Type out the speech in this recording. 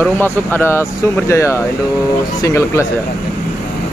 Baru masuk ada Sumberjaya, itu single class ya.